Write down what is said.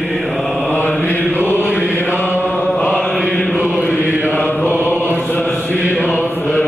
Αλληλούια, αλληλούια, δόξα σοι ο Θεός.